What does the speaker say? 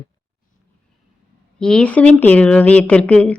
இயேசுவின் திருஹிருதயத்திற்கு.